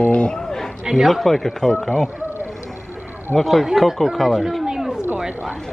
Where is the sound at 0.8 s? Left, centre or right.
Centre.